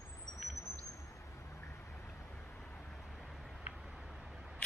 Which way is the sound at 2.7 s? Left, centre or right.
Centre.